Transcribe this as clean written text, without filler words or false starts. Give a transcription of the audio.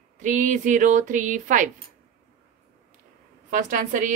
3035. First answer.